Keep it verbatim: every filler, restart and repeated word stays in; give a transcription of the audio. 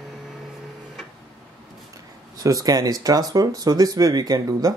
So scan is transferred. So this way we can do the